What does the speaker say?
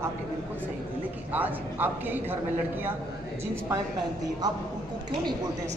आपकी बिल्कुल सही थी, लेकिन आज आपके ही घर में लड़कियां जीन्स पैंट पहनती, आप उनको क्यों नहीं बोलते हैं?